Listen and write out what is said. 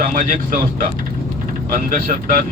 सामाजिक संस्था अंधश्रद्धा.